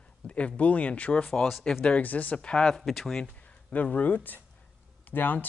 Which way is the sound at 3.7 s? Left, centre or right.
Left.